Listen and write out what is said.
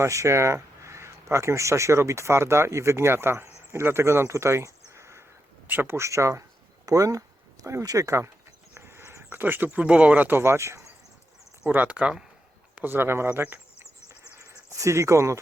Ona się po jakimś czasie robi twarda i wygniata. I dlatego nam tutaj przepuszcza płyn, no i ucieka. Ktoś tu próbował ratować. U Radka. Pozdrawiam, Radek. Z silikonu.